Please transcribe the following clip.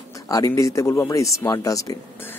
আর ইংরেজিতে বলবো আমরা স্মার্ট ডাস্টবিন।